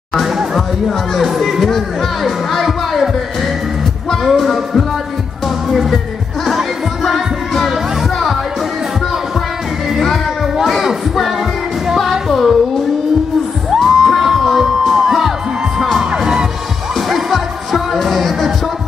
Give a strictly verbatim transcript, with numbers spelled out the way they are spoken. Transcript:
Oh, yeah, Hey, hey, wait a minute. Wait a bloody fucking minute. It's raining outside, but it's not raining in here. It's raining bubbles. Come on, party time. It's like Charlie and the Chocolate.